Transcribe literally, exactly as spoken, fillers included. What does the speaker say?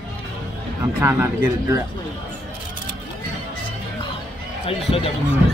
I'm trying not to get it drip. I just said that when